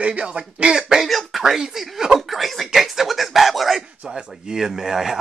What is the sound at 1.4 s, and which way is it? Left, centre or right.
A man's voice, centre.